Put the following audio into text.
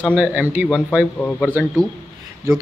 सामने MT-15 version 2 जो।